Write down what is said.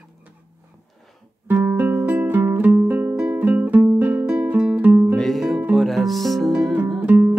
Meu coração.